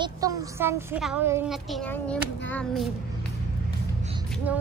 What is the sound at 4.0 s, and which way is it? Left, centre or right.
Music, centre.